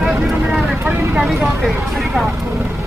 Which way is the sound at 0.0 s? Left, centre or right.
Centre.